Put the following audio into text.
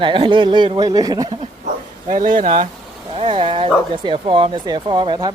ไหนเอ้ยลื่นลื่นเว้ยลื่น เฮ้ยลื่นเหรอเอ้ยเดี๋ยวเสียฟอร์มเดี๋ยวเสียฟอร์มแบบถ้า